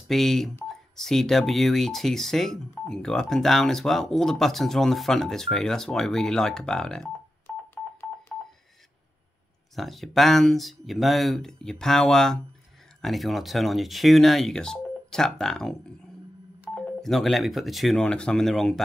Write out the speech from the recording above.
SB, CW, ETC. You can go up and down as well. All the buttons are on the front of this radio. That's what I really like about it. So that's your bands, your mode, your power. And if you want to turn on your tuner, you just tap that. Oh, it's not going to let me put the tuner on because I'm in the wrong band.